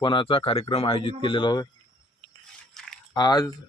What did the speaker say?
कार्यक्रम आयोजित केलेला आहे. आज.